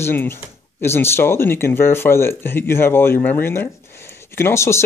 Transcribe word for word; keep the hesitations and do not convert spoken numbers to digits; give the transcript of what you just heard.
Is, in, is installed, and you can verify that you have all your memory in there. You can also set